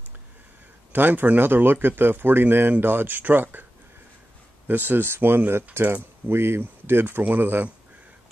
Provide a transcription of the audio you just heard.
Time for another look at the 49 Dodge truck. This is one that we did for one of the